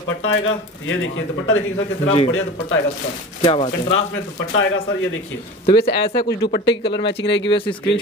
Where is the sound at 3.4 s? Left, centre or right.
Left.